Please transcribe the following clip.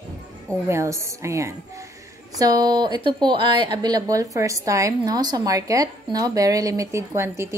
Oils. Ayan. So, ito po ay available first time, no, sa market, no, very limited quantity.